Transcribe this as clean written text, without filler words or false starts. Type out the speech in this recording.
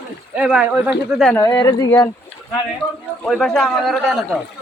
এ ভাই, ওই পাশে তো দেন, এর দিকেন ওই পাশে আমাদেরও দেন তো।